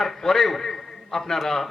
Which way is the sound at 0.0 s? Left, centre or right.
Centre.